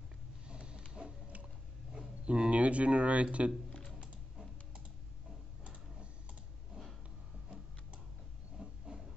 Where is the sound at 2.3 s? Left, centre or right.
Right.